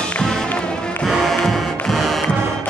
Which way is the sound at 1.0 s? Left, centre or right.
Centre.